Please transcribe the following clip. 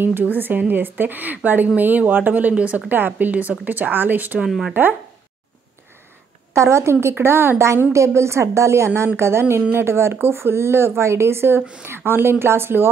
Juices ఏం చేస్తే వాడికి main water melon juice ఒకటి, యాపిల్ జ్యూస్ ఒకటి చాలా ఇష్టం అనమాట. తర్వాత ఇంక ఇక్కడ డైనింగ్ టేబుల్ సర్దాలి అన్నాను కదా, నిన్నటి వరకు full 5 days online క్లాసులు.